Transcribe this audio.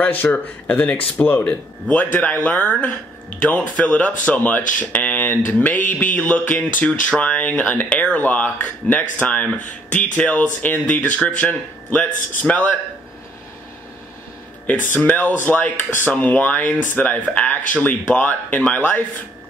Pressure and then exploded. What did I learn? Don't fill it up so much, and maybe look into trying an airlock next time. Details in the description. Let's smell it. It smells like some wines that I've actually bought in my life.